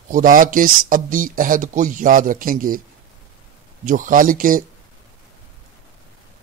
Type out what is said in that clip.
खुदा के इस अब्दी अहद को याद रखेंगे जो खालिक।